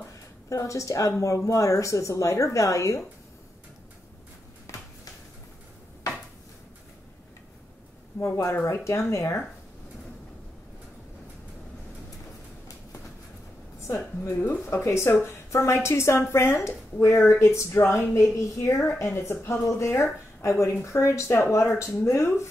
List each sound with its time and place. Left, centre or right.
0.5 s speech: left
8.2 s speech: left
13.8 s speech: left